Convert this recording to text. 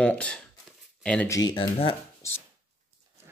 Energy and that.